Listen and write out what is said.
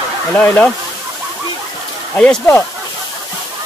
Hello, hello? Ah, yes po.